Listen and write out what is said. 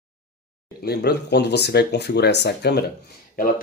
Lembrando que quando você vai configurar essa câmera, ela